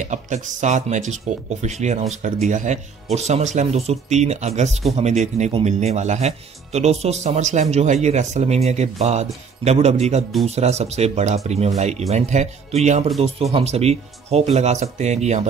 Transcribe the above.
अब तक 7 मैचेस को ऑफिशियली अनाउंस कर दिया है और समर स्लैम दोस्तों 3 अगस्त को हमें देखने को मिलने वाला है। तो दोस्तों समर स्लैम जो है ये रेसलमेनिया के बाद WWE का दूसरा सबसे बड़ा premium live event है। तो यहाँ पर दोस्तों हम सभी होप लगा सकते हैं कि यहाँ पर